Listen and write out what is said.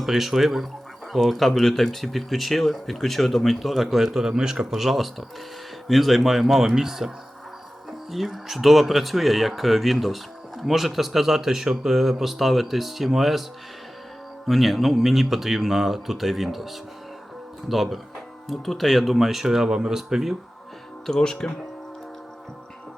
Прийшли ви, по кабелю Type-C підключили до монітора, клавіатура, мишка, пожалуйста. Він займає мало місця і чудово працює, як Windows. Можете сказати, щоб поставити SteamOS. Ну ні, ну мені потрібно тут і Windows. Добре. Ну тут я думаю, що я вам розповів трошки.